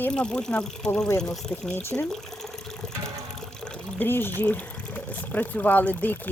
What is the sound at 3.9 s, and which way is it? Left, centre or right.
Speech, left.